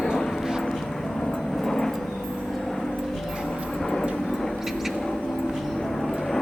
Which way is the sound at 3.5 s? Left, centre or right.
Centre.